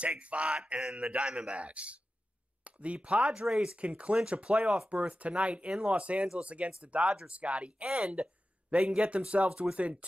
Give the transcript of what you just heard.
Take Pfaadt and the Diamondbacks. The Padres can clinch a playoff berth tonight in Los Angeles against the Dodgers, Scotty, and they can get themselves to within